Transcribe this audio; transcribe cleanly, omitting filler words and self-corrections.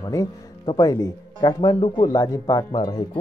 भने तपाईले काठमाडौँको लाजिमपाटमा रहेको।